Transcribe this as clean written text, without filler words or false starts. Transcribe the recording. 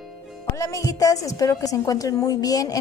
Hola amiguitas, espero que se encuentren muy bien.